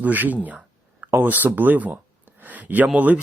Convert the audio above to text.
Служіння, а особливо я молився.